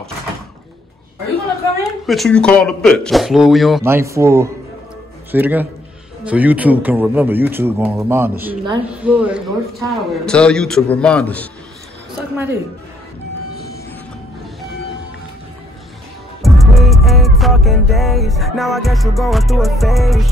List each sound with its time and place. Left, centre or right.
1.8 s a man's voice: centre
16.4 s music: centre